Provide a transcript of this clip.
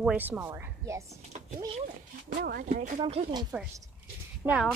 Way smaller. Yes. Give me water. No, I got it because I'm kicking it first. Now.